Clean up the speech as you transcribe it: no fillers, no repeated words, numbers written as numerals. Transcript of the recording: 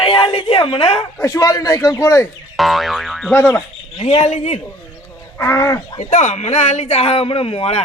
નહીં આલી છે હમણાં. કશું આલ્યું નહીં કંકોડે. ઉભા થા બા. નહીં આલી જી. આ. એ તો હમણાં આલી જા, હમણાં મોડા.